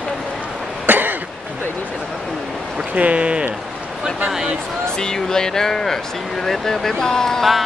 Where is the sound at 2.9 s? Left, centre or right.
Right.